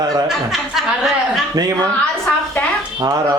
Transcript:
நீங்கம்மா? 6 சாப்பிட்டேன். 6.